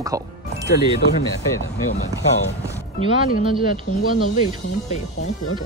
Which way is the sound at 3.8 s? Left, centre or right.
Left.